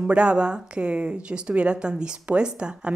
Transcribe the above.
Asombraba que yo estuviera tan dispuesta a